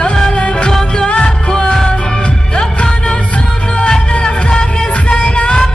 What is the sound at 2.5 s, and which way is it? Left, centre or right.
Music, left.